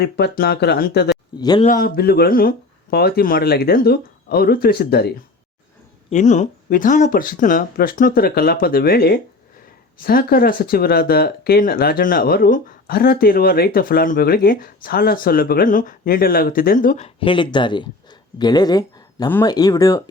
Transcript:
24ರ ಹಂತದ ಎಲ್ಲ ಬಿಲ್ಲುಗಳನ್ನು ಪಾವತಿ ಮಾಡಲಾಗಿದೆ ಎಂದು ಅವರು ತಿಳಿಸಿದ್ದಾರೆ. ಇನ್ನು ವಿಧಾನ ಪರಿಷತ್ತಿನ ಪ್ರಶ್ನೋತ್ತರ ಕಲಾಪದ ವೇಳೆ ಸಹಕಾರ ಸಚಿವರಾದ ಕೆ.ಎನ್. ರಾಜಣ್ಣ ಅವರು ಅರ್ಹತೆ ಇರುವ ರೈತ ಫಲಾನುಭವಿಗಳಿಗೆ ಸಾಲ ಸೌಲಭ್ಯಗಳನ್ನು ನೀಡಲಾಗುತ್ತಿದೆ ಎಂದು ಹೇಳಿದ್ದಾರೆ. ಗೆಳೆಯರೆ, ನಮ್ಮ ಈ ವಿಡಿಯೋ.